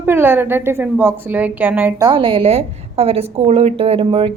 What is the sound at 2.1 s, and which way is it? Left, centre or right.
A woman's voice, right.